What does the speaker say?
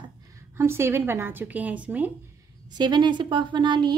हम 7 बना चुके हैं। इसमें 7 ऐसे पफ बना लिए।